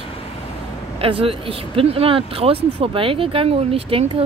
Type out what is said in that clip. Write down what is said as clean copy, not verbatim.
Also ich bin immer draußen vorbeigegangen und ich denke,